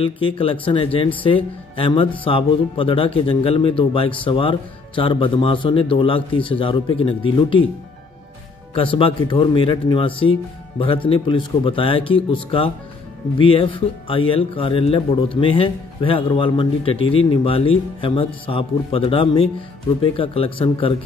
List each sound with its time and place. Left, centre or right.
0.0 s speech: left
8.7 s speech: left